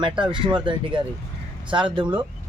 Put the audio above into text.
మెట్టా విష్ణువర్ధన్ రెడ్డి గారి సారథ్యంలో.